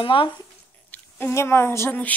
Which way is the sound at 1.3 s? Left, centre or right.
Left.